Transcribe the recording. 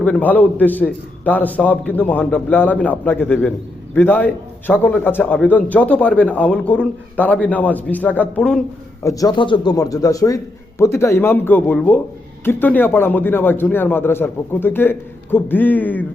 ভালো উদ্দেশ্যে, তার সব কিন্তু মহান রব্বুল আলামিন আপনাকে দেবেন। বিধায় সকলের কাছে আবেদন, যত পারবেন আমল করুন, তারাবি নামাজ 20 রাকাত পড়ুন যথাযোগ্য মর্যাদা সহিত। প্রতিটা ইমামকেও বলবো, কীর্তনিয়াপাড়া মদিনাবাগ জুনিয়র মাদ্রাসার পক্ষ থেকে খুব ধীর।